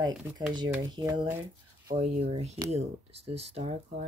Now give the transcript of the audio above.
Like because you're a healer or you're healed. It's the star card.